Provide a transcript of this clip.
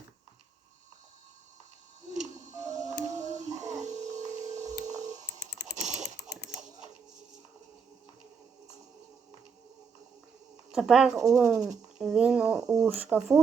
Тепер він у шкафу.